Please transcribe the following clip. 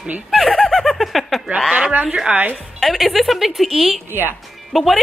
Me. Wrap that around your eyes. Is this something to eat? Yeah. But what